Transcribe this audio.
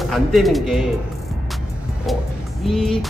안 되는 게 이